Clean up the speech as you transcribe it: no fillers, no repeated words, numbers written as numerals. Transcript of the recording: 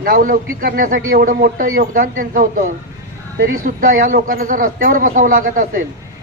नावलौकिक करण्यासाठी एवढं मोठं योगदान त्यांचं होतं, तरीसुद्धा या लोकांना जर रस्त्यावर बसावं लागत असेल.